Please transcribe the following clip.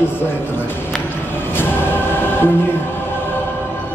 Из-за этого. Мне.